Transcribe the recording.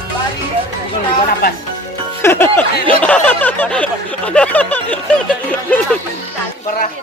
Napas. Parah.